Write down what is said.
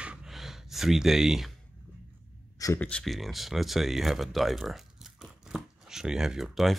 3-day trip experience. Let's say you have a diver. So you have your dive.